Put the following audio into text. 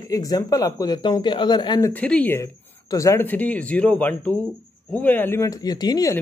Example आपको देता हूँ कि अगर N3 है तो Z3 0 1 2 हुए एलिमेंट, ये तीन ही।